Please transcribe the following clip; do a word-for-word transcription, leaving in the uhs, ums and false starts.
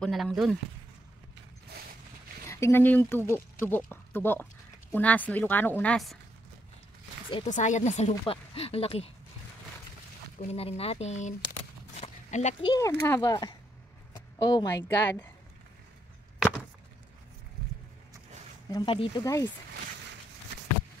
Na lang dun. Tingnan nyo yung tubo, tubo, tubo. Unas, no Ilocano, unas. Tapos ito sayad na sa lupa. Ang laki. Kunin na rin natin. Ang laki, ang haba. Oh my God. Meron pa dito, guys.